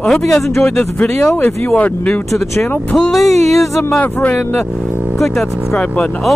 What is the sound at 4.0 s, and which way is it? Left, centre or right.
Speech, left.